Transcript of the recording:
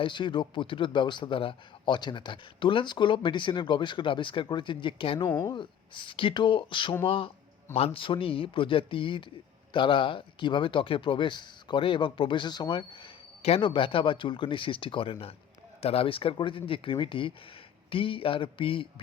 প্রায়শই রোগ প্রতিরোধ ব্যবস্থা দ্বারা অচেনা থাকে। তুলান স্কুল অফ মেডিসিনের গবেষকরা আবিষ্কার করেছেন যে কেন স্কিটোসোমা মানসনি প্রজাতির তারা কিভাবে ত্বকে প্রবেশ করে এবং প্রবেশের সময় কেন ব্যথা বা চুলকানি সৃষ্টি করে না। তারা আবিষ্কার করেছেন যে কৃমিটি TRPV।